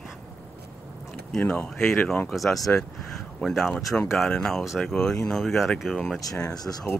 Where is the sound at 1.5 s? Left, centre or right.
Centre.